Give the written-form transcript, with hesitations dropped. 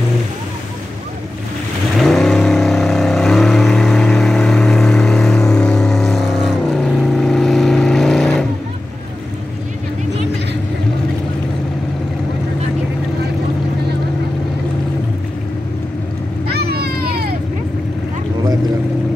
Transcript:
No lo vaya a tirar.